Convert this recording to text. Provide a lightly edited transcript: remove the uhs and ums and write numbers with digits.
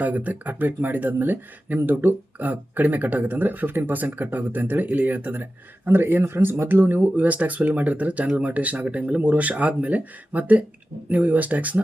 ಆಗುತ್ತೆ. ಅಪ್ಡೇಟ್ ಮಾಡಿದಾದ್ಮೇಲೆ ನಿಮ್ಮ ದುಡ್ಡು ಕಡಿಮೆ ಕಟ್ಟಾಗುತ್ತೆ, ಅಂದರೆ 15% ಕಟ್ ಆಗುತ್ತೆ ಅಂತೇಳಿ ಇಲ್ಲಿ ಹೇಳ್ತಿದ್ದಾರೆ. ಅಂದರೆ ಏನು ಫ್ರೆಂಡ್ಸ್, ಮೊದಲು ನೀವು US tax fill ಮಾಡಿರ್ತಾರೆ ಚಾನಲ್ ಮಾನಿಟೈಸೇಷನ್ ಆಗೋ ಟೈಮಲ್ಲಿ. 3 ವರ್ಷ ಆದಮೇಲೆ ಮತ್ತೆ ನೀವು US ಟ್ಯಾಕ್ಸ್ನ.